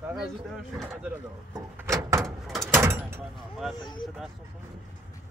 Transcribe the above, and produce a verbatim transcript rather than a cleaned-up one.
فقط زود درش دارم. فقط. دست.